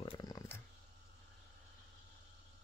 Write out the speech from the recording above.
Wait a moment.